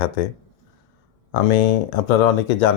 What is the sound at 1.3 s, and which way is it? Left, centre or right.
Speech, left.